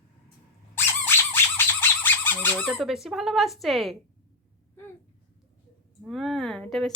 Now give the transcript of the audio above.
ওটা তো বেশি ভালোবাসছে। হ্যাঁ, এটা বেশি।